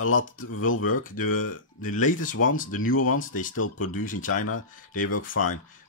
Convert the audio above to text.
A lot will work. The latest ones, the newer ones, they still produce in China. They work fine.